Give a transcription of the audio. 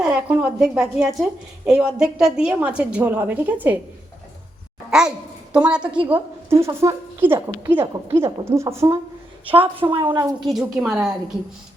আর এখন অর্ধেক বাকি আছে, এই অর্ধেকটা দিয়ে মাছের ঝোল হবে, ঠিক আছে? এই তোমার এত কি গো, তুমি সবসময় কি দেখো কি দেখো কি দেখো, তুমি সবসময় সব সময় ওনার উঁকি ঝুঁকি মারা আর কি।